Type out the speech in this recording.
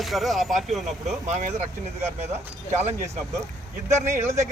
గారు ఆ పార్టీలో ఉన్నప్పుడు మా మీద రక్షణ నిధి గారి మీద ఛాలెంజ్ చేసినప్పుడు ఇద్దరిని ఇళ్ల దగ్గర.